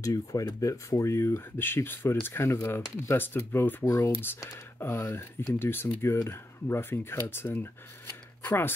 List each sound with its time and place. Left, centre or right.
0.0 s speech: left
3.8 s speech: left
4.1 s speech: left